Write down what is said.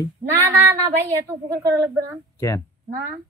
না না না ভাই, এত উপকার করা লাগবে না। কেন? না।